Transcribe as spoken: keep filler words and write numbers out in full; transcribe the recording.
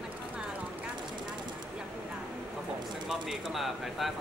มันเข้ามาลองกล้าเผชิญหน้ากับมันอย่างดุดัน ครับผมซึ่งรอบนี้ก็มาภายใต้